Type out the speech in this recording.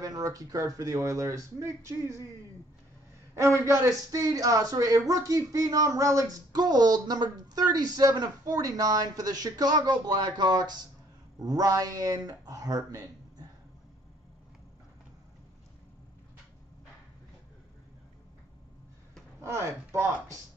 Rookie card for the Oilers, McCheesy. And we've got a rookie Phenom Relics Gold, number 37 of 49 for the Chicago Blackhawks, Ryan Hartman. All right, box